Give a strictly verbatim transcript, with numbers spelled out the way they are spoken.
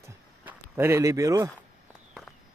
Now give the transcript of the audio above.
Ele liberou.